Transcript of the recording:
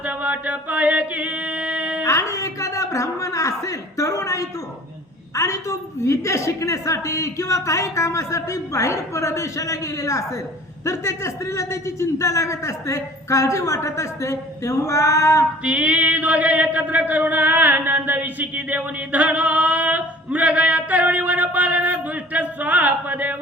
वाट पायकी. आणि एखादा ब्राह्मण असेल, तरुण आहे तो, आणि तो विद्या शिकण्यासाठी किंवा काही कामासाठी बाहेर परदेशाला गेलेला असेल, तर त्याच्या स्त्रीला त्याची चिंता लागत असते, काळजी वाटत असते. तेव्हा ती दोघे एकत्र करुणा नंद विशिकी देऊनी धनो मृगया करुणी वनपालन दुष्ट स्वाप देव.